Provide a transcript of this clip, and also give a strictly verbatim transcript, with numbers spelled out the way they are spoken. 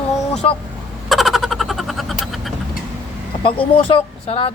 Uusok. Kapag umusok, sarado.